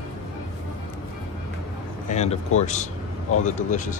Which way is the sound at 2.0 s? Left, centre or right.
Centre.